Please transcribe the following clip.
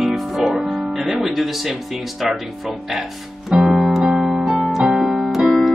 4. And then we do the same thing starting from F.